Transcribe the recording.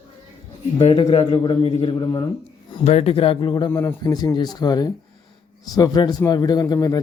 బయట క్రాకులు కూడా మీదికి కూడా మనం బయట క్రాకులు కూడా మనం ఫినిషింగ్ చేసుకోవాలి. సో ఫ్రెండ్స్, మా వీడియో కనుక మీరు.